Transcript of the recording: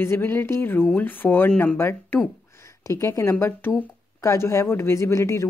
Divisibility rule for number 2, ठीक है, कि नंबर 2 का जो है वो डिविजिबिलिटी।